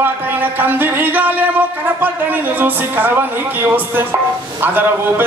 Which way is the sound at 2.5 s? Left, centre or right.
Right.